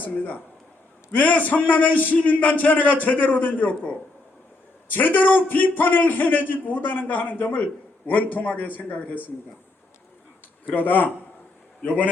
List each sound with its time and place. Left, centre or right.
1.1 s a man's voice: left
10.8 s a man's voice: left